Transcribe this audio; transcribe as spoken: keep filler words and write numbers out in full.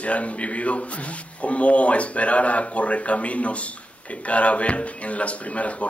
Se han vivido, ¿cómo esperar a Correcaminos? ¿Qué cara ver en las primeras jornadas?